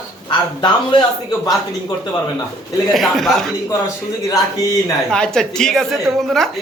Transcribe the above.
আর দাম লয়ে আজকে কেউ মার্কেটিং করতে পারবে না, এলাকায় মার্কেটিং করার সুযোগ রাখি নাই। আচ্ছা ঠিক আছে। তো বন্ধুরা।